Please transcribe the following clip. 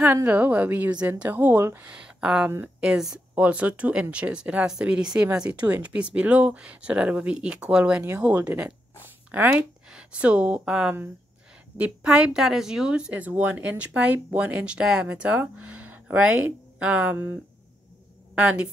Handle where we're using to hold is also 2 inches. It has to be the same as the 2-inch piece below so that it will be equal when you're holding it. All right, so the pipe that is used is 1-inch pipe, 1 inch diameter, right? And the